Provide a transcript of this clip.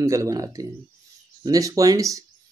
बनाते हैं। Next points.